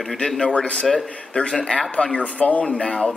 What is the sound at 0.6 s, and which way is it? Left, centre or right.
Speech, left.